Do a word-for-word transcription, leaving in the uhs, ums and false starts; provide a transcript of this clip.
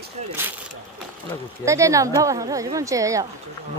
Tới đây nằm lâu hàng thôi chúng mình chơi vậy.